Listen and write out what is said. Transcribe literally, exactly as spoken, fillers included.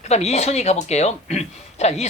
그 다음 이 순위 가볼게요. 자, 이.